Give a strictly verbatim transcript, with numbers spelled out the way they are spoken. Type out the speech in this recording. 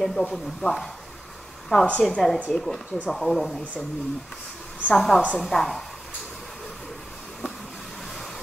都不能断，到现在的结果就是喉咙没声音了，伤到声带。